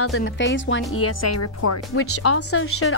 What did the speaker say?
In the Phase 1 ESA report, which also should